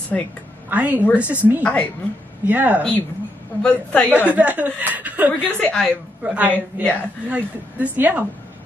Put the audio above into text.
Like, This is me. IVE. Yeah. Eve. But yun. We're gonna say IVE. Okay? IVE, yeah. Like, this, yeah.